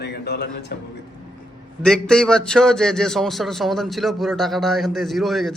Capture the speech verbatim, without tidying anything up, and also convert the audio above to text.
Dollar में छापोगे। দেখতেই পাচ্ছ যে যে সমস্যাটার সমাধান ছিল, পুরো টাকাটা এখান থেকে জিরো হয়ে গেছে।